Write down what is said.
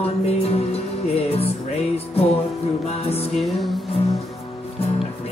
On me, its rays pour through my skin.